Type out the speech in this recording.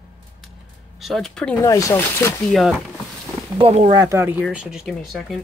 So it's pretty nice. I'll take the bubble wrap out of here, so just give me a second.